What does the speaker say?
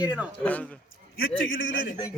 ಗಿಚ್ಚಿ ಗಿಲಿಗಿಲಿ.